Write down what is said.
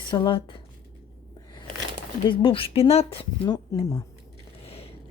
Салат. Десь був шпінат, ну нема.